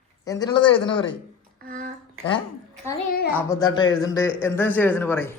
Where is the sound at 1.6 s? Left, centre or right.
Right.